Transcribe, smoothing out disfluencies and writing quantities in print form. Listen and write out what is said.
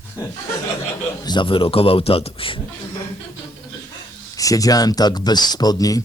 Zawyrokował tatuś. Siedziałem tak bez spodni.